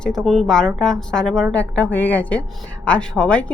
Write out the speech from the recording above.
তখন 12টা 12:30 একটা হয়ে গেছে। আর সবাই।